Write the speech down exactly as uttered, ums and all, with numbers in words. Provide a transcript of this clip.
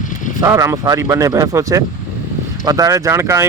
સારામાં સારી બંને ભેંસો છે. વધારે જાણકારી.